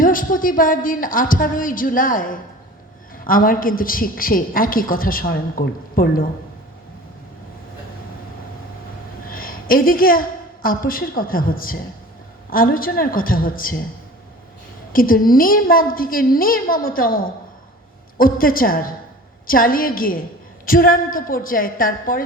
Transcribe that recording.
বৃহস্পতিবার দিন 18ই জুলাই আমার কিন্তু ঠিক সেই একই কথা স্মরণ পড়ল। এদিকে আপোষের কথা হচ্ছে, আলোচনার কথা হচ্ছে, কিন্তু নির্মম থেকে নির্মমতম অত্যাচার চালিয়ে গিয়ে চূড়ান্ত পর্যায়ে তারপরে।